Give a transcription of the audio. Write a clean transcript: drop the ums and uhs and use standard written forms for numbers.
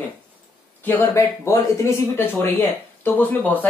कि अगर bat ball इतनी सी भी टच हो रही है तो वो उसमें बहुत सारे।